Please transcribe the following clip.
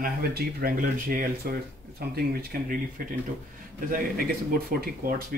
And I have a Jeep Wrangler JL, so it's something which can really fit into. There's I guess about 40 quarts.